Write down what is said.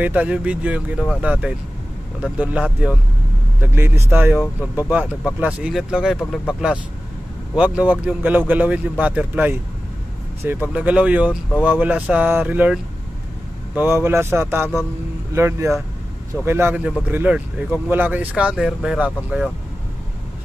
Kita nyo yung video yung ginawa natin. Nandun lahat yon. Naglinis tayo, nagbaba, nagbaklas. Ingat lang kayo pag nagbaklas. Huwag na huwag niyong galaw-galawin yung butterfly. Kasi pag nagalaw yon, mawawala sa relearn, mawawala sa tamang learn niya. So kailangan niyo mag-relearn. Eh kung wala kayong scanner, mahirapan kayo.